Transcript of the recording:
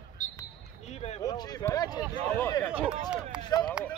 İyi be, bravo. Çok iyi be. Bravo. Bravo.